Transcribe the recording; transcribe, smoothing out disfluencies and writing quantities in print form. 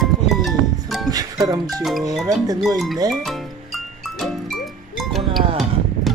콩이 선풍기 바람 시원한데 누워있네. 콩아.